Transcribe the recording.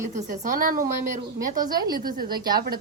લીધું છે સોનાનું મામેરું. મેં તો જોઈ લીધું છે, જો કે આપણે.